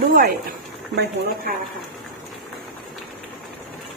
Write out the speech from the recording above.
ด้วยใบโหระพาค่ะ